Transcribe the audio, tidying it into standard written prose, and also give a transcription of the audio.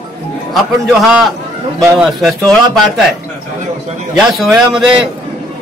आपण जो हा सोहळा पाहताय, या सोहळ्यामध्ये.